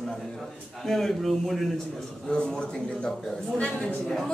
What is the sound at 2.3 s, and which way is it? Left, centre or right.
Speech, centre.